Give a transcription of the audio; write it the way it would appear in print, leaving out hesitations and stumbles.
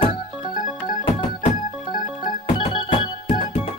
(no speech)